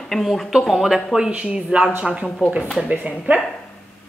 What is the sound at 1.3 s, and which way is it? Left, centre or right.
Speech, right.